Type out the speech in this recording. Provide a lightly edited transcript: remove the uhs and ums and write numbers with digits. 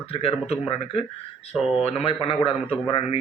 கொடுத்துருக்காரு முத்துக்குமரனுக்கு. ஸோ இந்த மாதிரி பண்ணக்கூடாது முத்துக்குமரன்.